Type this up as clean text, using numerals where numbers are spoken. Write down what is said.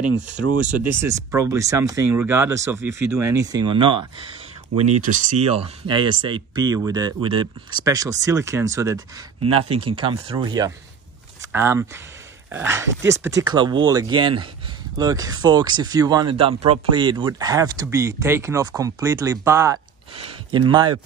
Through. So this is probably something, regardless of if you do anything or not, we need to seal ASAP with a special silicone so that nothing can come through here. This particular wall again, look folks, if you want it done properly, it would have to be taken off completely, but in my